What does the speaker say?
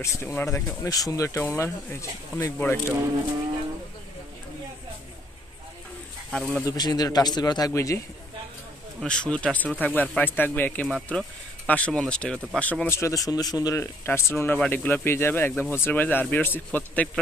ওনাটা দেখেন অনেক সুন্দর একটা ওড়না, এই যে অনেক বড় একটা ওড়না। আর ওনার দুপাশে কিন্তু টার্সেল করা থাকবে, এই যে অনেক সুন্দর টার্সেল থাকবে। আর প্রাইস থাকবে একে মাত্র 550 টাকা। তো 550 টাকাতে সুন্দর সুন্দর টার্সেল ওনার বাটিগুলো পেয়ে যাবেন একদম হোলসেল প্রাইসে। আর ভিউয়ার্স, প্রত্যেকটা।